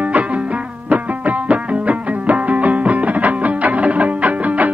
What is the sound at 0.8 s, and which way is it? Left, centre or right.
Music, right.